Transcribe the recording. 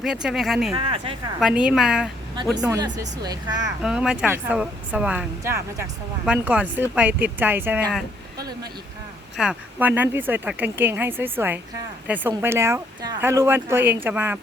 เพชรใช่ไหมคะนี่ ค่ะใช่ค่ะ วันนี้มา มาดู อุดหนุน เสื้อสวยๆค่ะ เออมาจากสว่าง จ้ามาจากสว่าง วันก่อนซื้อไปติดใจใช่ไหมคะ จ้ะก็เลยมาอีกค่ะ ค่ะ วันนั้นพี่สวยตัดกางเกงให้สวย ค่ะ ๆ แต่ส่งไปแล้ว จ้า ถ้ารู้ว่าตัวเองจะมา